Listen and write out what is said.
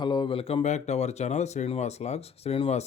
Hello, welcome back to our channel Srinivas vlogs. Srinivas.